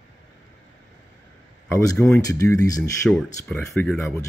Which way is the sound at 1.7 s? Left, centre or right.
Centre.